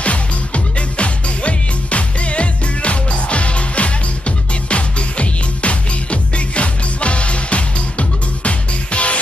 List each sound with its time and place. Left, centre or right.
0.7 s music: left